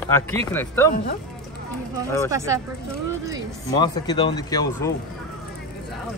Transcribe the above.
Aqui que nós estamos? Uhum. E vamos passar por tudo isso. Mostra aqui de onde que é o zoo.